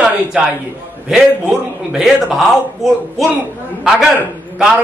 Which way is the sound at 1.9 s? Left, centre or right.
Centre.